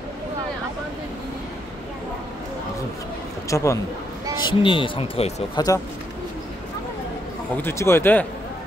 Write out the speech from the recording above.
무슨 복잡한 심리 상태가 있어. 가자. 거기도 찍어야 돼?